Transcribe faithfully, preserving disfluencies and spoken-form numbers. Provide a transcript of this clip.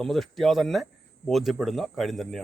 പ്രഥമദൃഷ്ട്യാ തന്നെ ബോധ്യപ്പെടുന്ന കാര്യം തന്നെയാണ്.